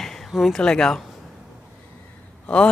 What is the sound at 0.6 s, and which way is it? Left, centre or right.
Speech, centre.